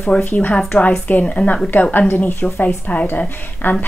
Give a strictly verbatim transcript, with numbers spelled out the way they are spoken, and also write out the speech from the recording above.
For if you have dry skin, and that would go underneath your face powder. And